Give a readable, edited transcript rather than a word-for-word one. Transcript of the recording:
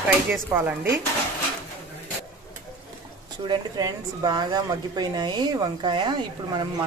Fry చేసుకోవాలండి. చూడండి friends, బాగా మగ్గిపోయినాయి వంకాయ. ఇప్పుడు మనం